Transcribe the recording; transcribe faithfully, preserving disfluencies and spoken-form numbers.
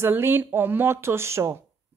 Rosaline Omotosho.